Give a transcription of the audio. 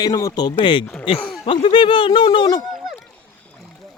Inom mo tubig. Eh, wag, baby, no, no, no.